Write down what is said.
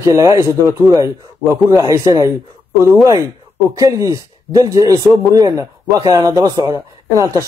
Lagaa isu daba tuurayay waa ku raaxaysanayay. Odowaa oo keligiis Daljir ay soo buriyeenna waa kalaana daba socda inaan.